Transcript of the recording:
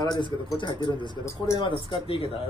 ですけど、こっち入ってるんですけど、これまた使っていけたら。